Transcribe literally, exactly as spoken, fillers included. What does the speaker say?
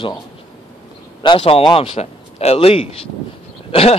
On. That's all I'm saying. At least.